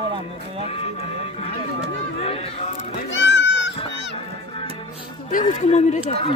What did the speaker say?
ए उसको मम्मी रहेछ।